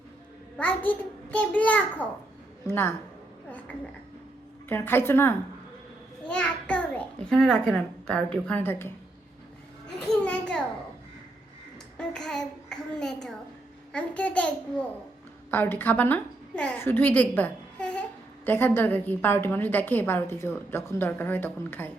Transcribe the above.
বালতি টেবিলে রাখো। না। রাখো না। কেন খাইছো না? রাখতে হবে। এখানে রাখে না পাউরুটি, ওখানে থাকে। রাখি না তো, আমি খাব না তো, আমি তো দেখবো। পাউরুটি খাবা না? না। শুধুই দেখবা? দেখার দরকার কি? পাউরুটি মানুষ দেখে? পাউরুটি তো যখন দরকার হয় তখন খায়।